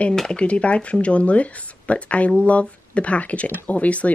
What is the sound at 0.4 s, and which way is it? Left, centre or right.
Speech, left.